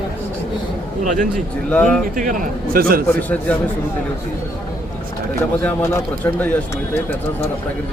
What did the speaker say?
राजनजी. जिल्हा इथे करा ना. उद्योग परिषद जी आम्ही सुरू केली होती, त्याच्यामध्ये आम्हाला प्रचंड यश मिळतंय. त्याचाच हा रत्नागिरी.